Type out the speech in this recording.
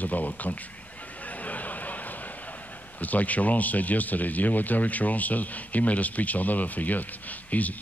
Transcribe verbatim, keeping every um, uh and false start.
Of our country. It's like Sharon said yesterday. Do you hear what Derek Sharon said? He made a speech I'll never forget. He's